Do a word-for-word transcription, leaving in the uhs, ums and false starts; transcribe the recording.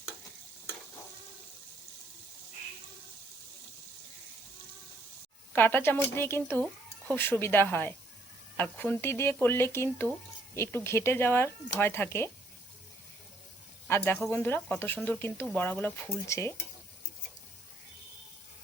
কাঁটা চামচ দিয়ে কিন্তু খুব সুবিধা হয়, আর খুন্তি দিয়ে করলে কিন্তু একটু ঘেটে যাওয়ার ভয় থাকে। আর দেখো বন্ধুরা, কত সুন্দর কিন্তু বড়াগুলো ফুলছে।